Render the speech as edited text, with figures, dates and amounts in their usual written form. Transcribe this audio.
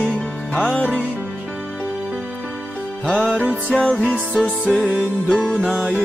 Հարիր, Հարուցյալ Հիսուսին դու նայիր։